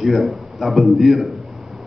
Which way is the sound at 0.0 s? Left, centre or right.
Centre.